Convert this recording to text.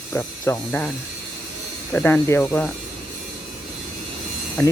กับสองด้าน ถ้าด้านเดียวก็ อันนี้